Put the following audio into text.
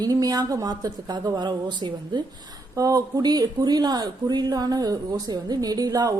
இனிமையாக மாற்றுறதுக்காக வர ஓசை வந்து குறிலான ஓசை வந்து நெடிலா.